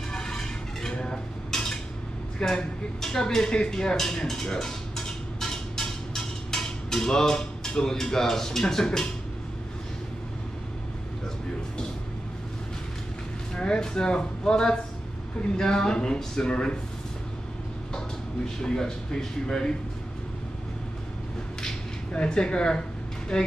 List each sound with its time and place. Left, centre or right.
0.1 s vehicle: centre
0.9 s a sound: centre
2.4 s speech: centre
3.7 s a sound: centre
13.6 s speech: left
18.6 s speech: centre
22.1 s speech: left